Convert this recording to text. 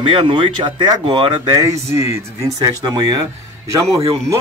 Meia-noite até agora, 10h27 da manhã, já morreu no